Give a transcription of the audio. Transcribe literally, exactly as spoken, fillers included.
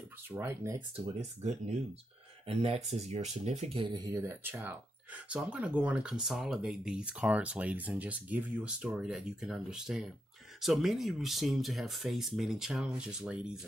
It's right next to it. It's good news. And next is your significator here, that child. So I'm gonna go on and consolidate these cards, ladies, and just give you a story that you can understand. So many of you seem to have faced many challenges, ladies.